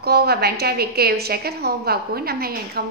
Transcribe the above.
Cô và bạn trai Việt kiều sẽ kết hôn vào cuối năm.